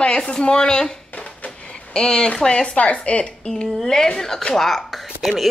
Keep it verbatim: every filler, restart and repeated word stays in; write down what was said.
Class this morning, and class starts at eleven o'clock, and